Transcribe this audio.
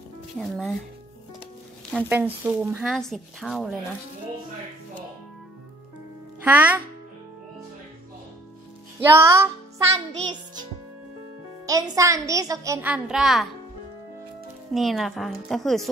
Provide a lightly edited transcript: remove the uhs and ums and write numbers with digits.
เห็นไหมมันเป็นซูม50เท่าเลยนะ ฮะ Ja, SanDisk. En SanDisk och en andra. นี่นะคะ ก็คือ